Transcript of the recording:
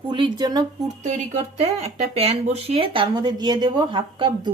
পুলির জন্য পুর তৈরি করতে একটা প্যান বসিয়ে তার মধ্যে দিয়ে দেব হাফ কাপ দুধ।